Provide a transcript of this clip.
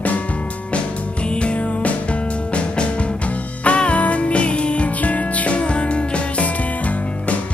You, I need you to understand.